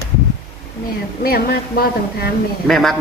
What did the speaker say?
แม่มักบ่ ต้องถามแม่ แม่มัก